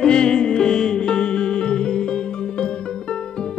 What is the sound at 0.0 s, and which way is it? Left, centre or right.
Music, centre.